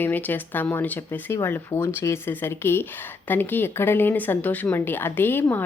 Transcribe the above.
మేమే చేస్తాము అని చెప్పేసి వాళ్ళు ఫోన్ చేసేసరికి తనకి ఎక్కడ లేని సంతోషం అండి. అదే.